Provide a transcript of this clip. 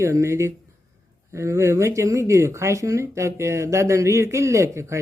મેં વચ્ચે મૂકી દીધું, ખાઈશું નહીં. તો કે દાદાને રીડ કરી લે કે ખાઈ.